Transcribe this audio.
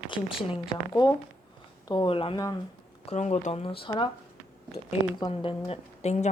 김치 냉장고, 또 라면 그런 거 넣는 서랍, 이건 냉장.